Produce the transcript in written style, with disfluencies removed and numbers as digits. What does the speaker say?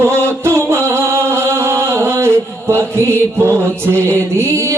তোমায়, পাখি পৌঁছে দিও।